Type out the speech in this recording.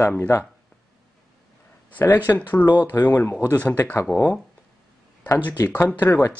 복사합니다. Selection Tool로 도형을 모두 선택하고 단축키 Ctrl과